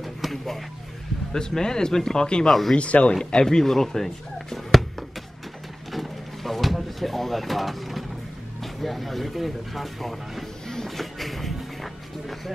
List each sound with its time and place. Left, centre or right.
0.0 s a sound: centre
1.3 s speech: centre
2.4 s speech: centre
2.7 s speech: left
3.3 s speech: centre
5.9 s a sound: centre
8.8 s speech: centre
10.7 s a sound: centre
11.1 s music: centre